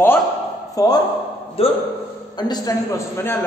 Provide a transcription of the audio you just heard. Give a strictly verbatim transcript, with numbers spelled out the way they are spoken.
For for the understanding process. मैंने।